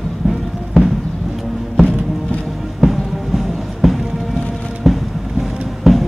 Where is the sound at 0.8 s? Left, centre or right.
Centre.